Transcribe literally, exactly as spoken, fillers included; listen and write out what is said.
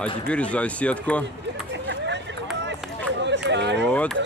А теперь за сетку. Вот.